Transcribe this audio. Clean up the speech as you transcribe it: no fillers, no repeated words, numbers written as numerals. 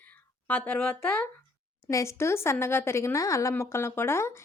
ఆ తర్వాత నెక్స్ట్ సన్నగా తరిగిన అల్లం ముక్కలను కూడా.